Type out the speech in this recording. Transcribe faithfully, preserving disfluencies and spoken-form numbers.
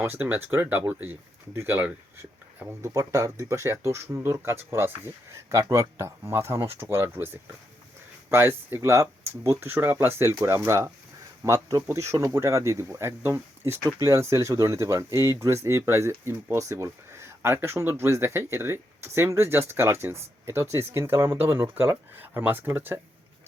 আমার সাথে ম্যাচ করে ডাবল, এই যে দুই কালারের এবং দুপাট্টার দুই পাশে এত সুন্দর কাজ করা আছে যে কাটওয়ার্কটা মাথা নষ্ট করা ড্রেস একটা। প্রাইস এগুলা বত্রিশশো টাকা প্লাস সেল করে, আমরা মাত্র পঁচিশশো নব্বই টাকা দিয়ে দিব। একদম stock clearance sale হিসেবে ধরে নিতে পারেন। এই ড্রেস এই প্রাইসে ইম্পসিবল। আরেকটা সুন্দর ড্রেস দেখাই, এটারই same dress, just colour change. এটা হচ্ছে স্কিন কালার মধ্যে হবে, নোট কালার, আর মাঝখানে হচ্ছে।